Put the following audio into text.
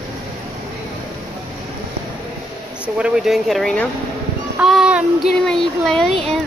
So what are we doing, Katerina? I'm getting my ukulele and